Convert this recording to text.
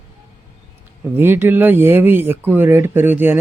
వీటిల్లో ఏవి ఎక్కువ రేటు పెరుగుతాయి.